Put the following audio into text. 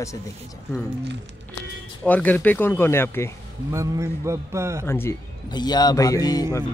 ऐसे देके जाओ। और घर पे कौन कौन है आपके? Mummy papa. हाँ जी। भैया, भाभी।